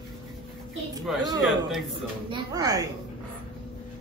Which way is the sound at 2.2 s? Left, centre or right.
Centre.